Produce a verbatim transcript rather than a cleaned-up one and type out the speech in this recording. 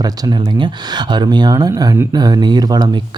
பிரச்சனை இல்லைங்க. அருமையான நீர்வளம் மிக்க.